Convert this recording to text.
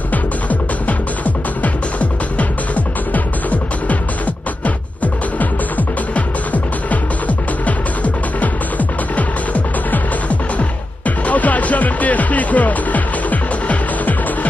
Outside Seven DST crew.